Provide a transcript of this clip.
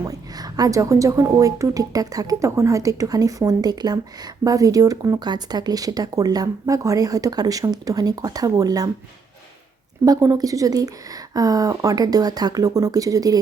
আর যখন যখন ও একটু ঠিকঠাক থাকে তখন হয়তো একটুখানি ফোন দেখলাম, বা ভিডিওর কোনো কাজ থাকলে সেটা করলাম, বা ঘরে হয়তো কারোর সঙ্গে একটুখানি কথা বললাম, বা কোনো কিছু যদি অর্ডার দেওয়া থাকলো, কোনো কিছু যদি।